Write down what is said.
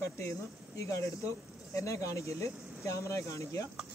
Cut ചെയ്യുന്നു. ഈ card എടുത്തു, എന്നെ കാണിക്കല്ല്, ക്യാമറയെ കാണിക്കുക.